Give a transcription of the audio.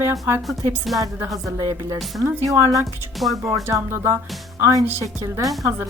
Veya farklı tepsilerde de hazırlayabilirsiniz. Yuvarlak küçük boy borcamda da aynı şekilde hazırlayabilirsiniz.